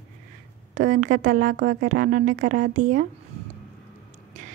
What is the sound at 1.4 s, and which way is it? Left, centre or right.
Speech, right.